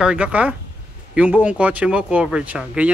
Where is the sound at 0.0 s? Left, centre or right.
Centre.